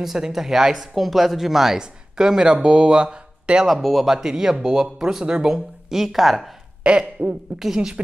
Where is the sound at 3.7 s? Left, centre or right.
Centre.